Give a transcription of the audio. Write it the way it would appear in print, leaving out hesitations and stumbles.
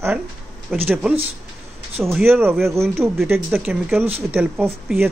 and vegetables. So here we are going to detect the chemicals with the help of pH.